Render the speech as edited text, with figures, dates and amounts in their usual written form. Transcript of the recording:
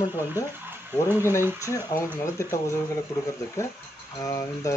வந்து ஒருங்கிணைச்சு அவங்களுக்கு நலத்திட்ட உதவிகளை கொடுக்கறதுக்கு இந்த.